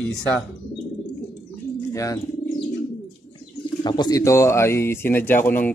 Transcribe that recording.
Isa. Yan. Tapos ito ay sinadya ko ng